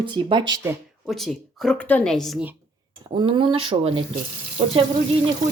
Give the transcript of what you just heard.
Оці, бачите, оці хроктонезні. Ну на що вони тут? Оце вроді й не.